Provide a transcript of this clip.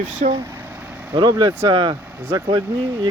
І все. Робляться закладні.